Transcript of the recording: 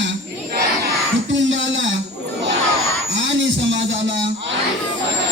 कुटुंबाला आणि समाजाला.